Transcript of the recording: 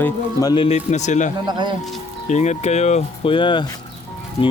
Malilate na sila. Ano na kayo? Ingat kayo, kuya.